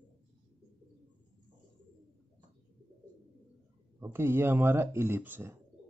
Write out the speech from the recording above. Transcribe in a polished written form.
Okay, ये हमारा ellipse है।